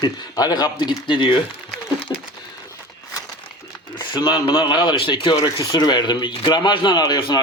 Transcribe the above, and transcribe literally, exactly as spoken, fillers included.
Ali kaptı gitti diyor. Şundan bunlar ne kadar işte iki euro küsür verdim. Gramajla alıyorsun.